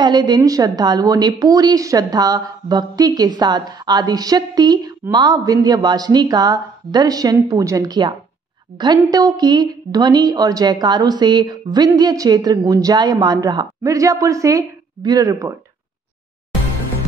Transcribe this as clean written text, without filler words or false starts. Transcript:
पहले दिन श्रद्धालुओं ने पूरी श्रद्धा भक्ति के साथ आदिशक्ति मां विंध्यवासिनी का दर्शन पूजन किया। घंटों की ध्वनि और जयकारों से विंध्य क्षेत्र गूंजायमान रहा। मिर्जापुर से ब्यूरो रिपोर्ट।